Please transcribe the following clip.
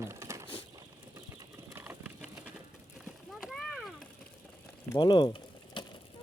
বলো।